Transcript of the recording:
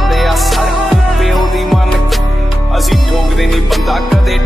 آ سڑک پیو دی من، اسیں ٹھوکدے نہیں بندہ کدے۔